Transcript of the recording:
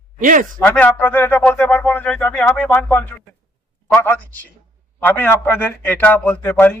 আমি আপনাদের এটা বলতে পারবো না যে দাবি আমি মানবার জন্য কথা দিচ্ছি। আমি আপনাদের এটা বলতে পারি।